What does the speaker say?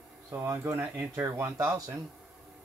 So I'm going to enter 1000.